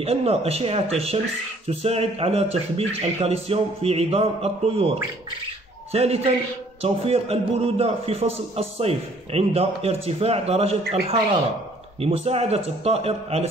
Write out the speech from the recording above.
لأن أشعة الشمس تساعد على تثبيت الكالسيوم في عظام الطيور. ثالثا، توفير البرودة في فصل الصيف عند ارتفاع درجة الحرارة لمساعدة الطائر على.